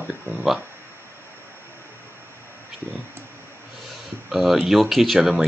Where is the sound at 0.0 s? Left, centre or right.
Right.